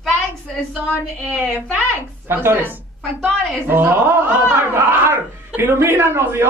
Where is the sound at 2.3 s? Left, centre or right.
Right.